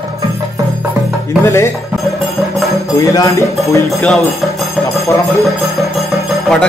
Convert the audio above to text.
ഇന്നലെ കൊയിലാണ്ടി, പൊയിൽക്കാവ്, കപ്പറമ്പ്,